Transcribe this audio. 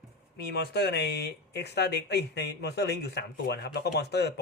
มี monster ใน Extra Deck เอ้ยใน Monster Link อยู่ 3 ตัวนะครับ แล้วก็ monster